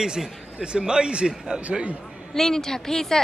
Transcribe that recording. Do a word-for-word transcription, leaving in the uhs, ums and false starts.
Amazing. It's amazing, absolutely. Leaning Tower Pisa.